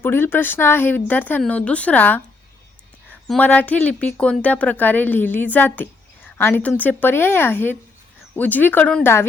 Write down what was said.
पुढील प्रश्न आहे विद्यार्थ्यांनो दुसरा, मराठी लिपी कोणत्या प्रकारे लिहिली जाते? आणि तुमचे पर्याय आहेत उजवीकडून डावी.